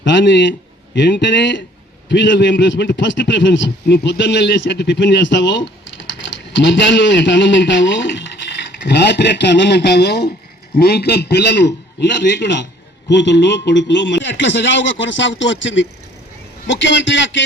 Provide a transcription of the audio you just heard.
కానీ వెంటనే ఫీజుల reimbursement first preference. నువ్వు పొద్దున్నే లేచి ఎట్ట టిఫిన్ చేస్తావో, మధ్యాహ్నం ఎట్లా అన్నం తింటావో, రాత్రి ఎట్లా అన్నం తింటావో, మీ ఇంట్లో పిల్లలు ఉన్నారు కూడా, కూతుళ్ళు కొడుకులు. అట్లా సజావుగా కొనసాగుతూ వచ్చింది. ముఖ్యమంత్రిగా.